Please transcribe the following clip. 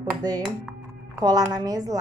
Poder colar na minha slime.